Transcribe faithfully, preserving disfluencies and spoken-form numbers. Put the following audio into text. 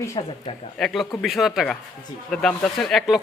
বিশ হাজার টাকা। এক লক্ষ বিশ হাজার টাকা। জি। এটার দাম চাচ্ছেন এক লক্ষ।